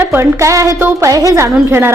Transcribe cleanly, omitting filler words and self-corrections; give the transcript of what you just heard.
आपण काय आहे तो उपाय हे जाणून घेणार.